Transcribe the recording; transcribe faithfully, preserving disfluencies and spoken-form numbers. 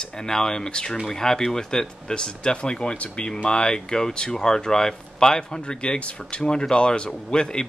and now I am extremely happy with it. This is definitely going to be my go-to hard drive. five hundred gigs for two hundred dollars with a